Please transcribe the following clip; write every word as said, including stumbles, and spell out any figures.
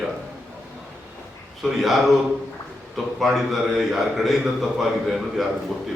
So ಯಾರು ತಪ್ಪು ಮಾಡಿದ್ದಾರೆ, ಯಾರ ಕಡೆಯಿಂದ ತಪ್ಪಾಗಿದೆ ಅನ್ನೋದು ಯಾರಿಗೂ ಗೊತ್ತಿಲ್ಲ.